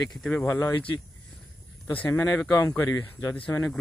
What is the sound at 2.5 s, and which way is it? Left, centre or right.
Speech, left.